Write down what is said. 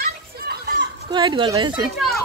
Go ahead, go.